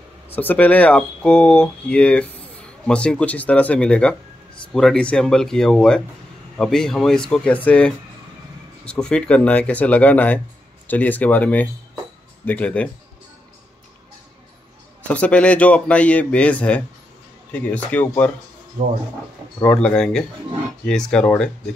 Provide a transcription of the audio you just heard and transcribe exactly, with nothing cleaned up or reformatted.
सबसे पहले आपको ये मशीन कुछ इस तरह से मिलेगा, पूरा डिसएम्बल किया हुआ है। अभी हमें इसको कैसे इसको फिट करना है, कैसे लगाना है, चलिए इसके बारे में देख लेते हैं। सबसे पहले जो अपना ये बेस है, ठीक है, इसके ऊपर रॉड रॉड लगाएंगे। ये इसका रॉड है, देख।